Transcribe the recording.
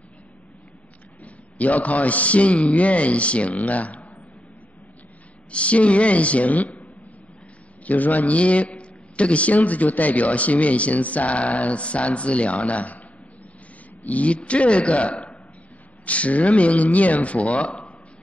要靠心愿行啊。心愿行，就是说你这个心字就代表心愿行三资粮呢。以这个持名念佛。